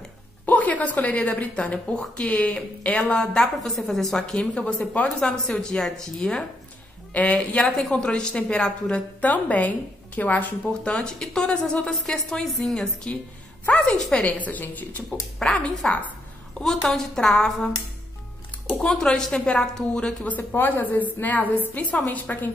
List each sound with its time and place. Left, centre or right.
0.5 s a woman's voice: left
3.0 s a woman's voice: centre
4.3 s a woman's voice: centre
7.1 s a woman's voice: left
9.2 s a woman's voice: left; by 12.8 s centre
13.0 s a woman's voice: left
13.9 s a woman's voice: centre
14.2 s a woman's voice: left
15.4 s a woman's voice: centre
16.8 s a woman's voice: centre
18.8 s a woman's voice: centre
20.2 s a woman's voice: left